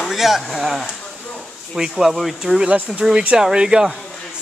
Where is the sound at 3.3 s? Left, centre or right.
Centre.